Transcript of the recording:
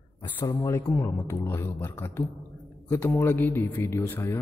Assalamualaikum warahmatullahi wabarakatuh. Ketemu lagi di video saya.